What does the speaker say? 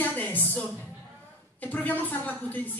Adesso e proviamo a farla acuto insieme.